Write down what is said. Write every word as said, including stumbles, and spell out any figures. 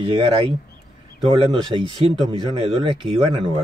Llegar ahí. Estoy hablando de seiscientos millones de dólares que iban a Nueva